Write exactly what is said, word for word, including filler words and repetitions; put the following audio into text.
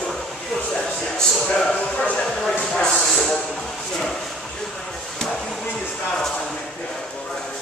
Footsteps, yes. First step right. I can win this battle. I win.